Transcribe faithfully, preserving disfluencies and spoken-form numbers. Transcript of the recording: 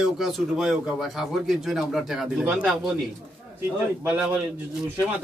ওকা ছোট ভাই ওকা ভাই কাপড় কিনছেন, আমরা টাকা দিলে দোকান থাকবো নি বালা করে।